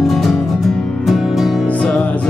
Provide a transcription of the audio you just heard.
The size